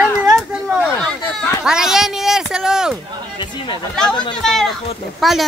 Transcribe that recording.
A la Jenny, dérselo. Decime, de espalda no le tomo la foto. De espalda.